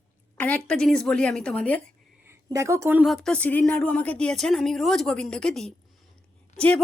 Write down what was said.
আর একটা জিনিস বলি আমি তোমাদের, দেখো কোন ভক্ত সিঁড়ির নাড়ু আমাকে দিয়েছেন, আমি রোজ গোবিন্দকে দিই। যে।